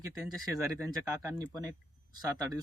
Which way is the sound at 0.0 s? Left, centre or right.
Centre.